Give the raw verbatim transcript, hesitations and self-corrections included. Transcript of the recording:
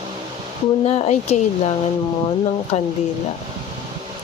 Una ay kailangan mo ng kandila.